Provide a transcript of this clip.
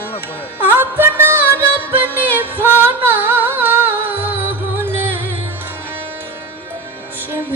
আপনার আপনি ফানা হলে সে।